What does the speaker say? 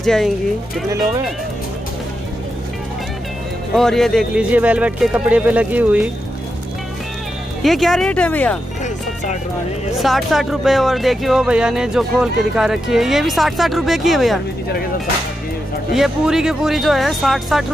जाएंगी। कितने लोग हैं? और ये देख लीजिए वेलवेट के कपड़े पे लगी हुई। ये क्या रेट है भैया? 60-60 रुपए। और देखिए वो भैया ने जो खोल के दिखा रखी है, ये भी 60-60 रुपए की है भैया। ये पूरी की पूरी जो है 60-60।